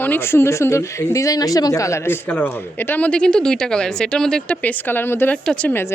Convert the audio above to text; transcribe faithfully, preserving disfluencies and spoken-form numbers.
অনেক সুন্দর সুন্দর ডিজাইন আসে এবং কালার আছে। পেস্ট কালার হবে। এটার মধ্যে কিন্তু দুইটা কালার আছে। এটার মধ্যে একটা পেস্ট কালার মধ্যে একটা হচ্ছে।